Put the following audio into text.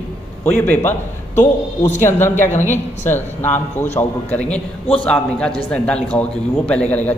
For your paper. तो उसके अंदर हम क्या करेंगे सर, नाम को शाउट आउट करेंगे उस आदमी का जिसने डन लिखा होगा, क्योंकि वो पहले करेगा।